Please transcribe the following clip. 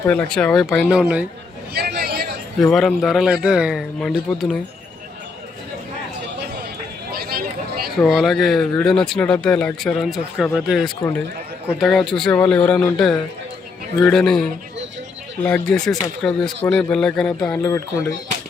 1,50,000 పైన ఉన్నాయి. ఈ వారం ధరలు అయితే మండిపోతున్నాయి. సో అలాగే వీడియో నచ్చినట్టయితే like, share and subscribe అయితే చేసుకోండి. కొత్తగా చూసే వాళ్ళు ఎవరైనా ఉంటే వీడియోని లైక్ చేసి సబ్స్క్రైబ్ చేసుకొని బెల్ ఐకాన్ అయితే ఆన్లో పెట్టుకోండి.